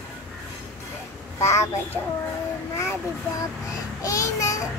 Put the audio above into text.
Baba Joy, Madi Bob,